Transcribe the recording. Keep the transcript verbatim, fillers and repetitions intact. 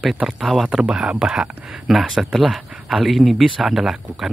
Tertawa terbahak-bahak. Nah, setelah hal ini bisa Anda lakukan,